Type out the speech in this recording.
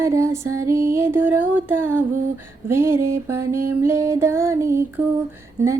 సరాసరి ఎదురవుతావు, వేరే పనేం లేదా నీకు?